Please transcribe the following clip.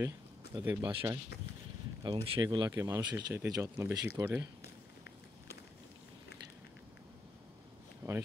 তাদের বাসায় এবং সেগুলাকে মানুষের চাইতে যত্ন বেশি করে। অনেক।